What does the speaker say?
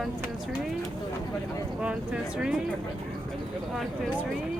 One, two, three. One, two, three. One, two, three.